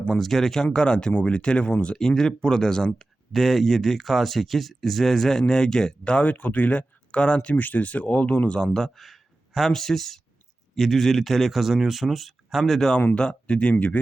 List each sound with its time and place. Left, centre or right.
0.1 s speech: centre; by 2.0 s left
2.0 s speech: centre
6.3 s speech: left
8.5 s speech: centre
13.1 s speech: centre